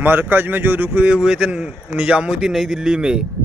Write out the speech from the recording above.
मरकज़ में जो रुके हुए थे निज़ामुद्दीन नई दिल्ली में।